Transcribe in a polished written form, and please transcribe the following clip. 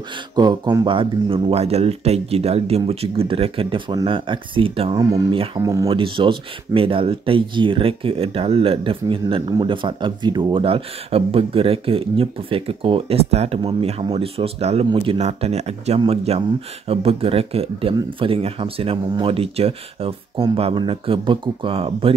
Ko combat bi mu doon waajal tey ji daal, démb ci guddi rek defoon na accident, moom mi xam moom moo di Zoss. Mais daal tey ji rek daal def ngeen na mu defaat ab vidéo daal, bëgg rek ñëpp fekk ko stade. Moom mi xam moo di Zoss daal mujj naa tane ak jàmm ak jàmm, bëgg rek dem fële nga xam se ne moom moo di ca combat bi nag, bëgg ko bëri.